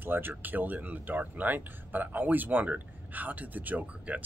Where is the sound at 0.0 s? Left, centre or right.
Right.